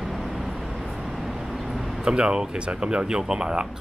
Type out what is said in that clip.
咁就其實咁就呢度講埋啦。